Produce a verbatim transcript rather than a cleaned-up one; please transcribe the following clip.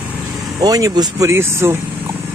Ônibus, por isso.